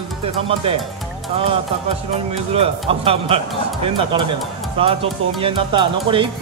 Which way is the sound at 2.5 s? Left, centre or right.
Centre.